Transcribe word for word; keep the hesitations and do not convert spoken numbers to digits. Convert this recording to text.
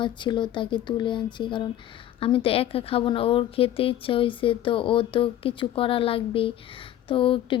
ঘুমাচ্ছিল, তাকে তুলে আনছি, কারণ আমি তো একা খাবো না, ওর খেতে ইচ্ছা হয়েছে, তো ও তো কিছু করা লাগবেই। তো ও একটু।